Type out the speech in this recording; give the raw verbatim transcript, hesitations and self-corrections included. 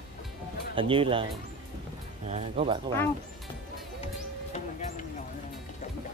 Hình như là à, có bạn có bạn.